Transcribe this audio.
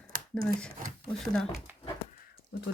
Дивись, ось сюди. Отут.